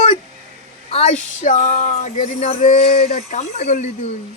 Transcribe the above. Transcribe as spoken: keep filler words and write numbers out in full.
আইসা গেরিনা রে, এটা কান্না করলি তুই।